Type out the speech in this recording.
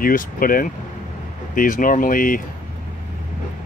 Use put in. These normally